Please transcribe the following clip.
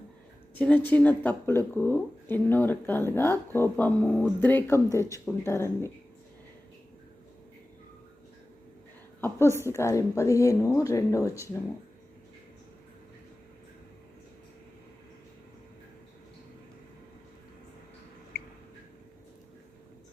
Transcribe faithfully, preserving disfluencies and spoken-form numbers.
చిన్న చిన్న తప్పులకు ఎన్నో రకాలుగా కోపము, ఉద్రేకం తెచ్చుకుంటారండి. అపోస్తల కార్యం పదిహేను రెండో వచనము.